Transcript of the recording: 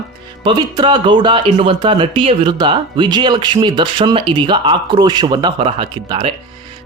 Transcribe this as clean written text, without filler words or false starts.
ಪವಿತ್ರ ಗೌಡ ಎನ್ನುವಂತ ನಟಿಯ ವಿರುದ್ಧ ವಿಜಯಲಕ್ಷ್ಮಿ ದರ್ಶನ್ ಇದೀಗ ಆಕ್ರೋಶವನ್ನ ಹೊರಹಾಕಿದ್ದಾರೆ.